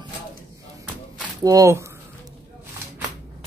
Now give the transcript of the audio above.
Whoa.